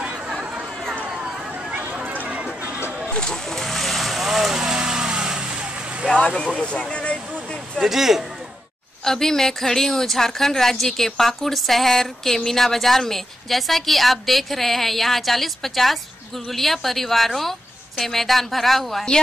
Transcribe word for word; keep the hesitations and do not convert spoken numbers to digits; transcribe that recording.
दीदी। अभी मैं खड़ी हूँ झारखंड राज्य के पाकुड़ शहर के मीना बाजार में। जैसा कि आप देख रहे हैं, यहाँ चालीस पचास गुलगुलिया परिवारों से मैदान भरा हुआ है।